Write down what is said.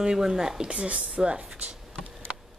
Only one that exists left.